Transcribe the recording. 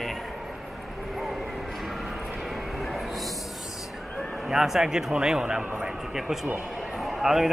यहाँ से एग्जिट होना ही होना हमको भाई, ठीक है, कुछ वो। आप।